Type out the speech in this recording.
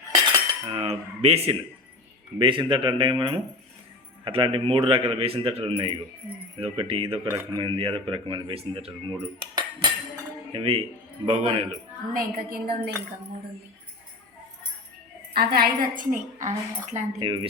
Basin తట్ట అంటే మనము అట్లాంటి మూడు రకాల బేసిన్ తట్టలు ఉన్నాయి. ఇగో ఇదొకటి, ఇదొక రకమైనది, అదొక రకమైన బేసిన్ తట్టలు మూడు. ఇవి బగోనీలు. ఉన్నాయి ఇంకా కింద ఉన్నాయి, ఇంకా మూడు ఉన్నాయి. అవి ఐదు వచ్చినాయి అవి అట్లాంటివి. ఇవి.